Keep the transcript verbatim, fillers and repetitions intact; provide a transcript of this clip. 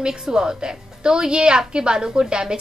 Mix हुआ होता है, तो ये आपके बालों को डैमेज।